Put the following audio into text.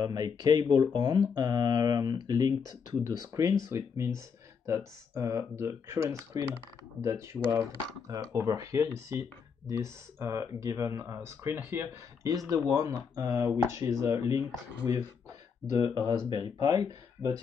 My cable on linked to the screen, so it means that the current screen that you have over here, you see this given screen here, is the one which is linked with the Raspberry Pi. But